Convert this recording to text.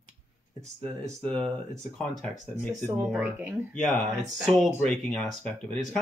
It's the context that makes it more soul-breaking. Yeah, it's soul-breaking aspect of it. It's kind